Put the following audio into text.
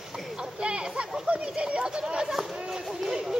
オッケー。さあ、ここにいてるよ、田中さん。